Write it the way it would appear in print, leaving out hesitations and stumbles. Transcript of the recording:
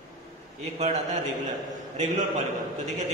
एक वर्ड आता है रेगुलर पॉलीगॉन। तो देखिए।